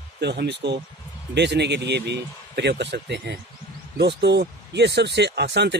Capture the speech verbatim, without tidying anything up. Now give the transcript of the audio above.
तो हम इसको बेचने के लिए भी प्रयोग कर सकते हैं। दोस्तों, ये सबसे आसान।